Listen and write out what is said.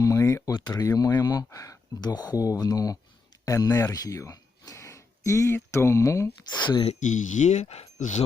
Ми отримуємо духовну енергію. І тому це і є.